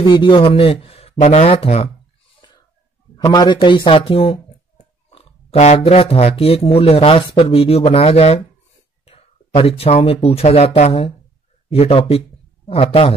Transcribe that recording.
Video हमने बनाया था। हमारे कई साथियों का आग्रह था कि एक मूल्यह्रास पर वीडियो बनाया जाए, परीक्षाओं में पूछा जाता है, ये टॉपिक आता है।